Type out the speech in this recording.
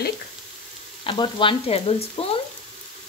About 1 tablespoon.